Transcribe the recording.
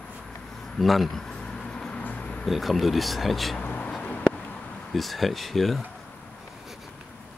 None. Then you come to this hatch. This hatch here.